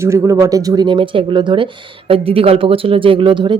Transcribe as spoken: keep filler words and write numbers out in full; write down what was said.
ঝুড়িগুলো বটের ঝুড়ি নেমেছে, এগুলো ধরে ওই দিদি গল্প করছিল যে এগুলো ধরে।